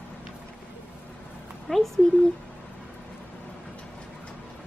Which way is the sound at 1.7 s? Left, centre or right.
Centre.